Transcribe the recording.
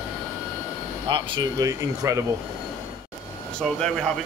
Absolutely incredible. So there we have it,